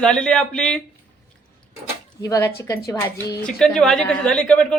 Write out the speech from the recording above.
झालेली आहे आपली. ही बघा चिकनची भाजी. चिकनची भाजी कशी झाली कमेंट करून.